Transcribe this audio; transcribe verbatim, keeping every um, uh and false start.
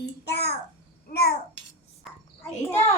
এইটা।